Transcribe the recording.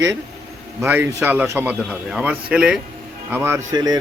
ভাই ইনশাআল্লাহ সমাধান হবে। আমার ছেলের।